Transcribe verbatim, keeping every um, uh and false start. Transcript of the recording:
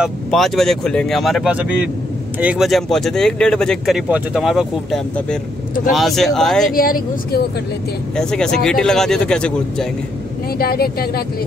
पाँच बजे खुलेंगे, हमारे पास अभी एक बजे हम पहुँचे थे, एक डेढ़ बजे के करीब पहुँचे, तो हमारे पास खूब टाइम था। फिर तो वहाँ से आए, बिहारी घुस के वो कर लेते हैं। ऐसे कैसे गेट ही लगा दिए तो कैसे घुस जाएंगे? नहीं, डायरेक्ट आगरा के लिए।